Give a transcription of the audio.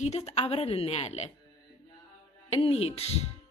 ሂደት አብረን እናያለን። እንሂድ።